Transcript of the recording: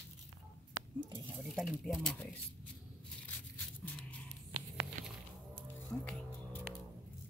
Ok, ahorita limpiamos esto. Ok.